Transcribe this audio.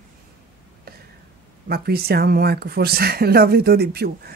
Ma qui siamo, ecco, forse la vedo di più.